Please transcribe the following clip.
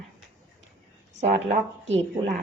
สอดล็อกกลีบกุหลาบ